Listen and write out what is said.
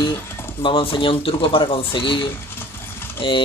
Vamos a enseñar un truco para conseguir.